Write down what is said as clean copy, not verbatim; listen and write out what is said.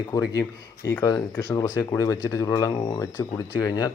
കുറിക്കും ഈ കൃഷ്ണ തുളസിയെ കൂടി വെച്ചിട്ട് ചൂടുവെള്ളം വെച്ച് കുടിച്ചു കഴിഞ്ഞാൽ.